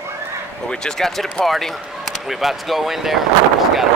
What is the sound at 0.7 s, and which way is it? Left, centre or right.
Speech, centre.